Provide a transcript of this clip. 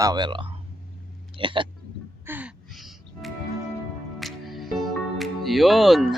Tower. Oh. Yan. Yun.